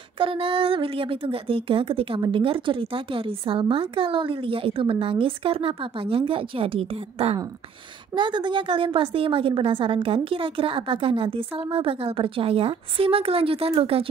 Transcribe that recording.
Karena William itu nggak tega ketika mendengar cerita dari Salma kalau Lilia itu menangis karena papanya nggak jadi datang. Nah, tentunya kalian pasti makin penasaran kan kira-kira apakah nanti Salma bakal percaya? Simak kelanjutan Luka.